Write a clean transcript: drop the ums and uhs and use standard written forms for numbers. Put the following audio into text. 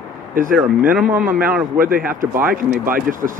Is there a minimum amount of wood they have to buy? Can they buy just a